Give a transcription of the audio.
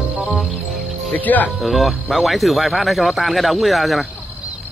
Được chưa? Được rồi, bác oánh thử vài phát đấy cho nó tan cái đống đi ra xem nào.